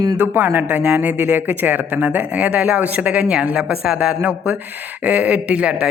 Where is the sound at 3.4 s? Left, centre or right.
Right.